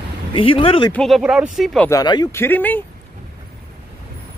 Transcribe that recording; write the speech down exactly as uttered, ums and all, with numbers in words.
He literally pulled up without a seatbelt on. Are you kidding me?